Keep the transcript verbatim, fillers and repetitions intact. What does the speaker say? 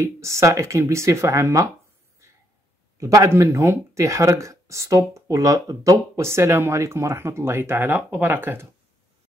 السائقين بصفة عامة البعض منهم تيحرق stop ولا الضوء. والسلام عليكم ورحمة الله تعالى وبركاته.